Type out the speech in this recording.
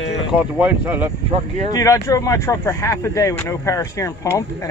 I called the wife, I left the truck here. Dude, I drove my truck for half a day with no power steering pump, and